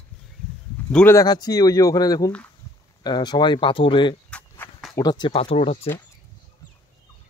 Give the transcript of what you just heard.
দূরে দেখাচ্ছি ওই যে ওখানে দেখুন সবাই পাথরে ওঠাচ্ছে, পাথর ওঠাচ্ছে।